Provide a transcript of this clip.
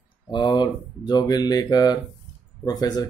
और जोगिलेकर, प्रोफेसर।